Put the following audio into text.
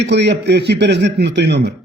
Коли я хотів перезвонити на той номер.